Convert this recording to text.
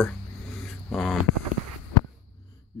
You